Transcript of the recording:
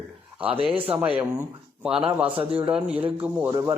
அதே சமயம் பண வசதியுடன் இருக்கும் ஒருவர்.